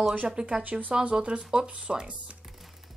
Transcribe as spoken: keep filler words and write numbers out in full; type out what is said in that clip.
Download de aplicativo são as outras opções.